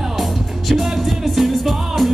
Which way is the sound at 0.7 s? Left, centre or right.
Centre.